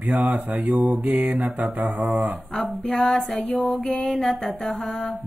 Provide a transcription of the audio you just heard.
अभ्यासयोगेन ततः। अभ्यासयोगेन ततः।